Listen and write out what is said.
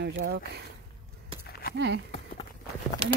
No joke. Okay.